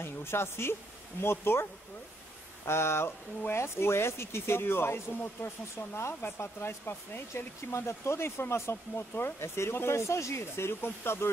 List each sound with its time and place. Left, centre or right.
0.0 s speech: left